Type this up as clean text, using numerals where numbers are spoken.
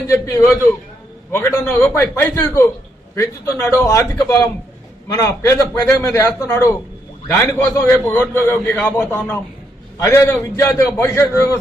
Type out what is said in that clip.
చెప్పి ఈరోజు 1.5 రూపాయి పైచిలుకు పెంచుతున్నాడు. ఆర్థిక భారం మన పేద ప్రజల మీద వేస్తున్నాడు. దానికోసం రేపు రోడ్లోకి రాబోతా ఉన్నాం. అదేవిధంగా విద్యార్థుల భవిష్యత్తు.